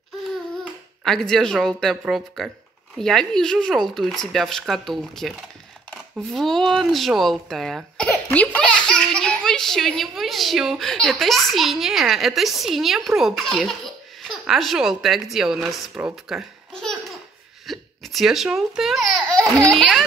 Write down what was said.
А где желтая пробка? Я вижу желтую у тебя в шкатулке. Вон желтая. Не пущу, не пущу, не пущу. Это синяя пробки. А желтая где у нас пробка? Где желтая? Нет?